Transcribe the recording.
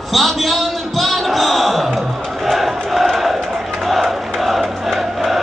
Fabian Pańko!